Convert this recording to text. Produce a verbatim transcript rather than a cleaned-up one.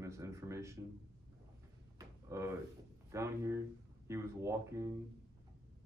Misinformation. Uh, down here, he was walking.